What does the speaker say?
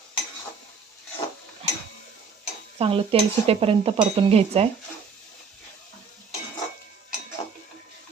चांगलं तेल सुटेपर्यंत परतून घ्यायचं आहे.